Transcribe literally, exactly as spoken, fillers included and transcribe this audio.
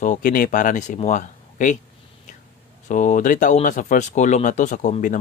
So kini para ni sa imuha. Okay? So diri ta una sa first column na to sa combi.